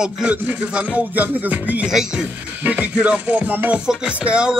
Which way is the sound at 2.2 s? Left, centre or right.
Right.